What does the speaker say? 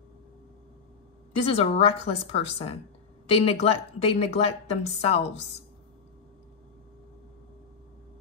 This is a reckless person. They neglect themselves.